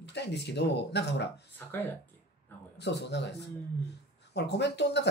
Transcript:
行きたいんですけど、なんかほら、栄だっけ、名古屋。そうそう、名古屋です。うん。ほら、コメントの中